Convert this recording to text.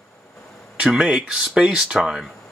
To make space-time.